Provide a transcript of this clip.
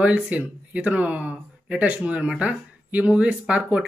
Noel scene ఇతను latest movie అనమాట. ఈ మూవీ స్పార్క్.